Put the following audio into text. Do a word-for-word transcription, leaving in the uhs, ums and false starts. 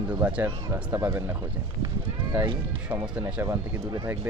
কিন্তু বাঁচার রাস্তা পাবেন না খুঁজে। তাই সমস্ত নেশাপান থেকে দূরে থাকবে।